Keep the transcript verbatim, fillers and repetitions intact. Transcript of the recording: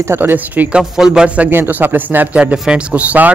जित्थां तुहाडे स्ट्रीकां फुल बढ़ सकदियां, तुस अपने स्नैपचैट दे फ्रेंड्स को साड़।